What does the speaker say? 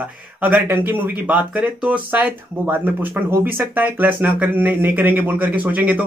अगर डंकी मूवी की बात करें तो शायद वो बाद में पोस्टपोन हो भी सकता है, क्लैश नहीं करेंगे बोल करके सोचेंगे तो।